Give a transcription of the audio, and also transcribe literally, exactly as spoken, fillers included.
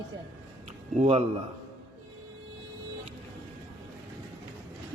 ও আল্লাহ।